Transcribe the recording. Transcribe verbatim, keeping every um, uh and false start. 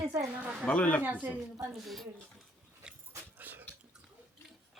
ভালোই লাগতেছে।